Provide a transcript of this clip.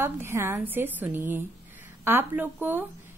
अब ध्यान से सुनिए, आप लोग को।